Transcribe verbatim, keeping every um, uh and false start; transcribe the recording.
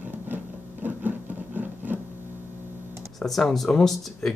So that sounds almost